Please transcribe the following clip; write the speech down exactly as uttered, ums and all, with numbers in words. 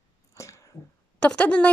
To wtedy.